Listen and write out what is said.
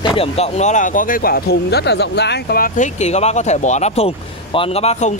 Cái điểm cộng đó là có cái quả thùng rất là rộng rãi, các bác thích thì các bác có thể bỏ nắp thùng, còn các bác không.